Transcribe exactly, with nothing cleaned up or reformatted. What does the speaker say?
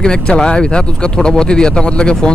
मैं एक चलाया भी था तो उसका थोड़ा बहुत ही दिया था, मतलब कि फ़ोन।